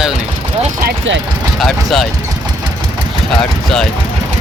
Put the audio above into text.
উনি? 60 চাই। 60 চাই, 60 চাই।